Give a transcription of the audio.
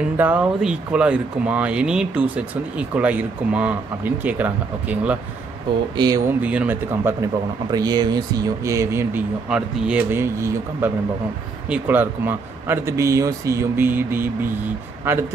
ரெண்டாவது ஈக்குவலாக இருக்குமா, any two sets வந்து ஈக்குவலாக இருக்குமா அப்படின்னு கேட்குறாங்க. ஓகேங்களா? இப்போது ஏவும் பியும் நம்ம எடுத்து கம்பேர் பண்ணி பார்க்கணும். அப்புறம் ஏவையும் சியும், ஏவையும் டியும், அடுத்து ஏவையும் இயும் கம்பேர் பண்ணி பார்க்கணும், ஈக்குவலாக இருக்குமா. அடுத்து பியும் சியும், பிடி பிஇ, அடுத்து.